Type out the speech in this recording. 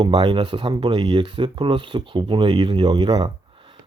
마이너스 3분의 2x 플러스 9분의 1은 0이라.